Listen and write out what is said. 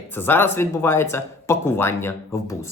Це зараз відбувається пакування в бус.